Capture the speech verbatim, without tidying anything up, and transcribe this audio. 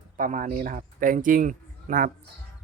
ประมาณนี้นะครับ แต่จริงๆนะครับ